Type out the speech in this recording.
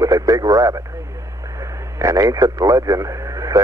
With a big rabbit. An ancient legend.